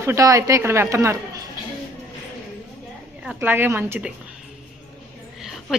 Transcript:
Photo అయితే ఇక్కడ పెడుతున్నారు. అట్లాగే మంచిది.